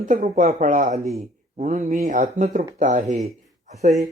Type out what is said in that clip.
कृपा फळा आली, म्हणून मी आत्मतृप्त आहे असे.